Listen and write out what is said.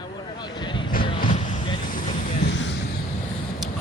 I wonder how jetties are gonna get.